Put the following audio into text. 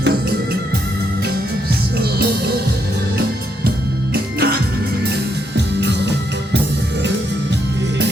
없어. 난.